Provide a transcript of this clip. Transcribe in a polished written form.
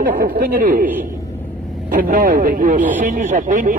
Wonderful thing it is to know that your sins have been